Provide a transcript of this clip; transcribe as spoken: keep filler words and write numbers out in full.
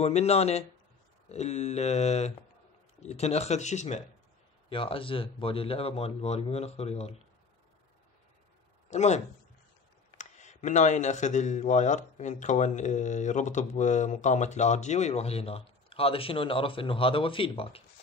من هنا تنأخذ شو اسمه يا عزة بالي اللعبة مال بايرن ميونخ وريال. المهم من هنا ناخذ ال wire يتكون آه، يربط بمقاومة ال RG ويروح لهنا. هذا شنو نعرف انه هذا هو feedback.